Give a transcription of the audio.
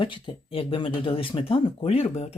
Бачите, якби ми додали сметану, колір би.